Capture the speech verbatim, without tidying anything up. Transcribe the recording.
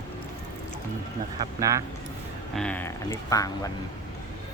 อืมนะครับนะ อ่า อันนี้ปางวัน